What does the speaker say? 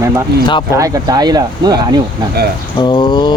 ม่นบ่ ครับผม ตายก็ตายแล้ว มือ 5 นิ้วนั่น เออ โอ้